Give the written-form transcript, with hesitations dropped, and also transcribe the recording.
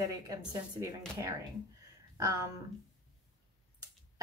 And sensitive and caring.